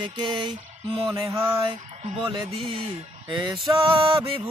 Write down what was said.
নিজেকেই মনে হয় বলে দি এসবই।